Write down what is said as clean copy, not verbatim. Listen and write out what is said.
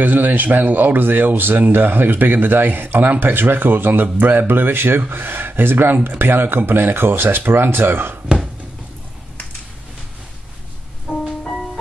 There's another instrumental, Old as the Hills, and I think it was big in the day, on Ampex Records on the rare blue issue. Here's a Grand Piano Company and, of course, Esperanto.